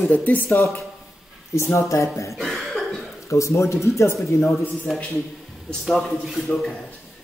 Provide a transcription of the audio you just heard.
That this stock is not that bad. It goes more into details, but you know this is actually a stock that you could look at.